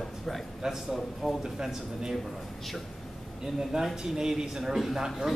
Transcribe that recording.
Right. That's the whole defense of the neighborhood. Sure. In the 1980s and early